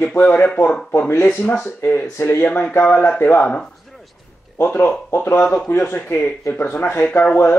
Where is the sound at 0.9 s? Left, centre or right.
Left.